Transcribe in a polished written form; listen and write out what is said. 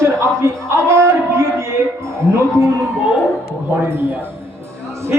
আপনি আবার বিয়ে দিয়ে নতুন বউ ঘরে নিয়ে আসেন।